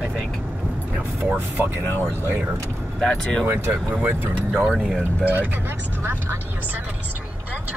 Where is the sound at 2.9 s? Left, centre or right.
Centre.